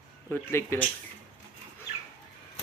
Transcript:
Ötlek biraz.